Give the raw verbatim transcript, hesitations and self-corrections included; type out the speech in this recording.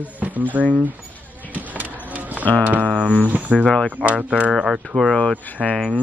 Something. Um, these are like Arthur, Arturo Chang.